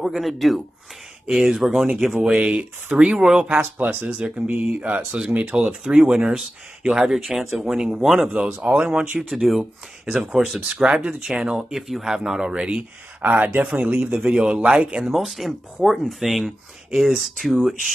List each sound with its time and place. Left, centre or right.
0.2 s speech: centre
2.3 s speech: right
3.7 s speech: right
5.6 s speech: centre
9.3 s speech: centre
9.6 s speech: centre
10.3 s speech: centre
10.6 s speech: right
11.2 s speech: centre
13.2 s speech: right
13.7 s speech: centre
15.0 s speech: centre